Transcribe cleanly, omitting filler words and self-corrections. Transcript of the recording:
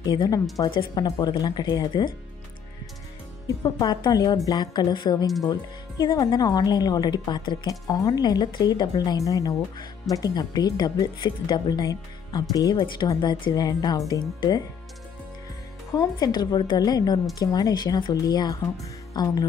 எதுவும் நம்ம பர்ச்சேஸ் பண்ண போகிறதெல்லாம் கிடையாது. இப்போ பார்த்தோம் இல்லையா ஒரு Black colour serving Pavul. இதை வந்து நான் ஆன்லைனில் ஆல்ரெடி பார்த்துருக்கேன். ஆன்லைனில் 399 என்னவோ, பட் இங்கே அப்படியே 6699 அப்படியே வச்சுட்டு வந்தாச்சு, வேண்டாம் அப்படின்ட்டு. ஹோம் சென்டர் பொறுத்தவரை இன்னொரு முக்கியமான விஷயம் நான் சொல்லியே ஆகணும். அவங்களோட.